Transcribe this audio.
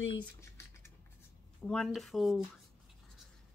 These wonderful